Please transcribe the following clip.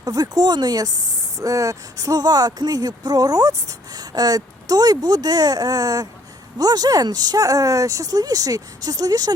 Виконує слова книги пророцтв, той буде блажен, щасливіша.